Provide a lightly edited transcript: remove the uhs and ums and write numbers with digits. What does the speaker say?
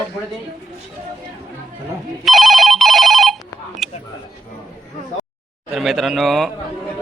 तर मित्रांनो.